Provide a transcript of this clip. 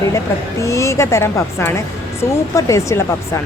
പ്രത്യേക തരം പപ്സാണ്, സൂപ്പർ ടേസ്റ്റുള്ള പപ്സാണ്.